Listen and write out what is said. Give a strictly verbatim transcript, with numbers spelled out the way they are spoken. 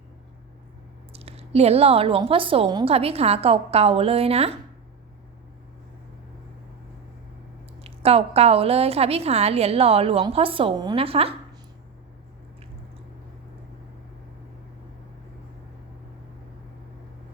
เหรียญหล่อหลวงพ่อสงฆ์ค่ะพี่ขาเก่าๆเลยนะ เก่าๆเลยค่ะพี่ขาเหรียญหล่อหลวงพ่อสงฆ์นะคะ